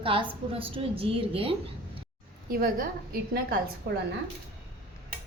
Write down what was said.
ಕಾಲು ಸ್ಪೂನಷ್ಟು ಜೀರಿಗೆ. ಇವಾಗ ಹಿಟ್ಟನ್ನ ಕಲಿಸ್ಕೊಳ್ಳೋಣ.